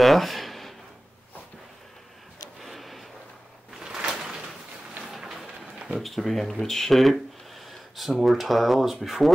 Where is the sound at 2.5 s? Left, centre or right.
Centre.